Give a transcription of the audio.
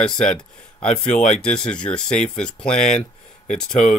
I said, I feel like this is your safest plan. It's